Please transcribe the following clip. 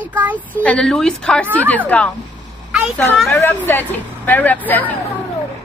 And Louis' car seat is gone. So very upsetting, very upsetting.